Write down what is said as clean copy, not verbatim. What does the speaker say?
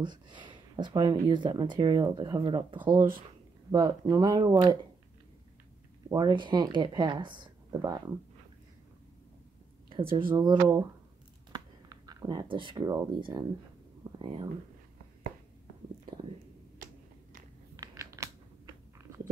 That's why I used that material to cover up the holes. But no matter what, water can't get past the bottom, because there's a little, I'm gonna have to screw all these in when I am done.